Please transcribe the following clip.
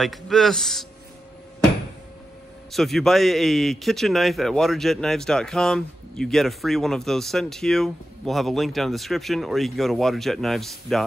Like this. So if you buy a kitchen knife at waterjetknives.com, you get a free one of those sent to you. We'll have a link down in the description, or you can go to waterjetknives.com.